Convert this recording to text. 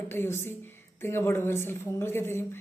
You see, think about yourself. உங்களுக்கே தெரியும்.